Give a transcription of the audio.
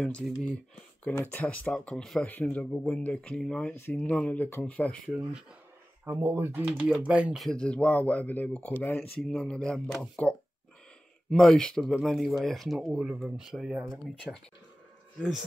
MTV gonna test out Confessions of a Windowcleaner. I ain't seen none of the Confessions. And what was the Adventures as well, whatever they were called. I ain't seen none of them, but I've got most of them anyway, if not all of them. So yeah, let me check. This